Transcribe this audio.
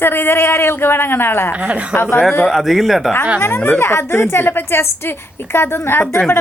ചെറിയ ചെറിയ കാര്യങ്ങൾക്ക് വേണങ്ങണ ആളാ. അപ്പൊ അത് അധികമില്ല കേട്ടാ. അങ്ങനൊന്നുമില്ല. അത് ചിലപ്പോ ചെസ്റ്റ് ഇക്കതൊന്നും അത് ഇവിടെ.